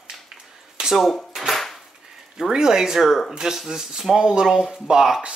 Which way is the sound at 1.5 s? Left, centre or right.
Centre.